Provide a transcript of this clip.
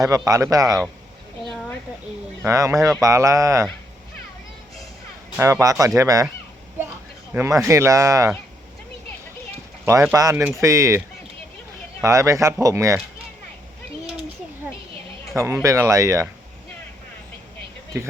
ให้ป๊าป๊าหรือเปล่า รอตัวเอง อ้าวไม่ให้ป๊าป๊าล่ะ ให้ป๊าป๊าก่อนใช่ไหมไม่ล่ะ รอให้ป้าอันหนึ่งสิ พาไปคัดผมไง นี่ไม่ใช่ค่ะ มันเป็นอะไรอ่ะ ที่